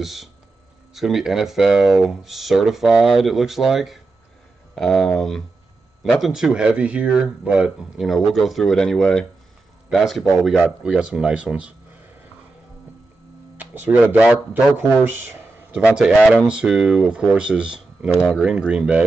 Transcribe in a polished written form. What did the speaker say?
It's going to be NFL certified, it looks like. Nothing too heavy here, but you know, we'll go through it anyway. Basketball, we got some nice ones. So we got a dark horse, Davante Adams, who of course is no longer in Green Bay.